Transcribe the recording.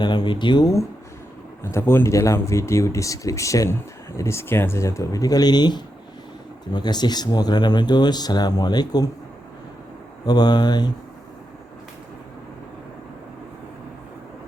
Dalam video ataupun di dalam video description. Jadi sekian saja untuk video kali ini. Terima kasih semua kerana menonton. Assalamualaikum. Bye bye.